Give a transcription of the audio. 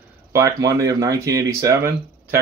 Black Monday of 1987,